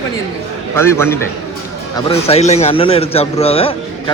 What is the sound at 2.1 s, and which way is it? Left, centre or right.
A man's voice, centre.